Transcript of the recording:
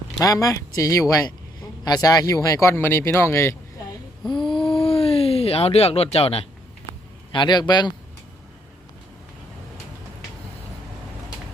มามาสิหิ้วให้ อาชาหิ้วให้ก้อนมื้อนี้พี่น้องเอ้ย โอ้ยเอาเลือกรถเจ้าน่ะ หาเลือกเบิ่ง